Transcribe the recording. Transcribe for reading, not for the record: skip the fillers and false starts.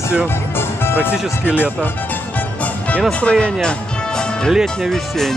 Практически лето. И настроение летне-весеннее.